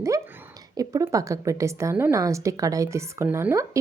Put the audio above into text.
ఇప్పుడు పక్కకు పెట్టేస్తాను. నాన్ స్టిక్ కడాయి తీసుకున్నాను.